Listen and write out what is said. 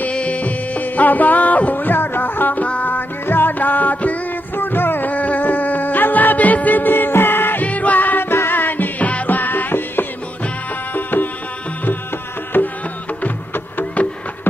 Allahu ya Rahmani ya Latifu ne. Allah bismillahi rahmani ya rahim.